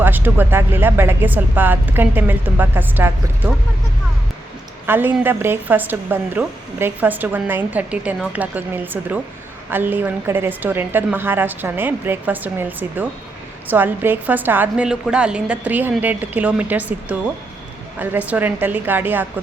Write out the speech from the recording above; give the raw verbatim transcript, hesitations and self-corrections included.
ಅಷ್ಟು ಗೊತ್ತಾಗಲಿಲ್ಲ. ಬೆಳಗ್ಗೆ ಸ್ವಲ್ಪ ಹತ್ತು ಗಂಟೆ ಮೇಲೆ ತುಂಬ ಕಷ್ಟ ಆಗ್ಬಿಡ್ತು. ಅಲ್ಲಿಂದ ಬ್ರೇಕ್ಫಾಸ್ಟಿಗೆ ಬಂದರು. ಬ್ರೇಕ್ಫಾಸ್ಟಿಗೆ ಒಂದು nine thirty ten ಓ ಕ್ಲಾಕಿಗೆ ನಿಲ್ಲಿಸಿದ್ರು. ಅಲ್ಲಿ ಒಂದು ಕಡೆ ರೆಸ್ಟೋರೆಂಟ್, ಅದು ಮಹಾರಾಷ್ಟ್ರನೇ, ಬ್ರೇಕ್ಫಾಸ್ಟಿಗೆ ನಿಲ್ಲಿಸಿದ್ದು. ಸೊ ಅಲ್ಲಿ ಬ್ರೇಕ್ಫಾಸ್ಟ್ ಆದಮೇಲೂ ಕೂಡ ಅಲ್ಲಿಂದ three hundred kilometres ಇತ್ತು. ಅಲ್ಲಿ ರೆಸ್ಟೋರೆಂಟಲ್ಲಿ ಗಾಡಿ ಹಾಕಿದ್ರು.